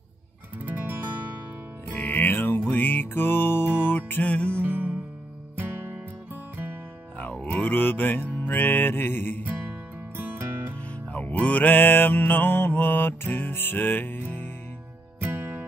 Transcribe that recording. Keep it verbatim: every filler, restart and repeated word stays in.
In a week or two, I would have been ready. I would have known what to say.